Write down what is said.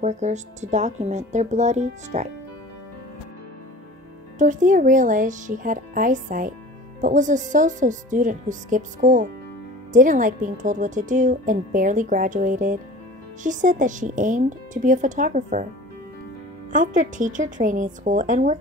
Workers to document their bloody strike. Dorothea realized she had eyesight, but was a so-so student who skipped school, didn't like being told what to do, and barely graduated. She said that she aimed to be a photographer. After teacher training school and working